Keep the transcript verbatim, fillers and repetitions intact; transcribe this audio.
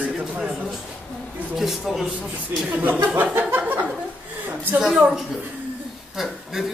Getiriyorsunuz, kesit alıyorsunuz, çekiliyor. Güzel sonuç veriyor. Evet, dediğim.